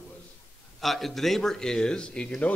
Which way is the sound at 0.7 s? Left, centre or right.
Centre.